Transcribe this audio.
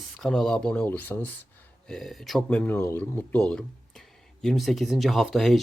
Kanala abone olursanız çok memnun olurum, mutlu olurum. 28. hafta heyecanı.